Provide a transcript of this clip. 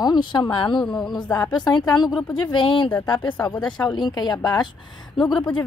Me chamar no zap, é só entrar no grupo de venda, tá, pessoal? Vou deixar o link aí abaixo. No grupo de